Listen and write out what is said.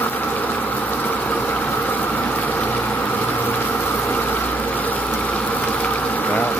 That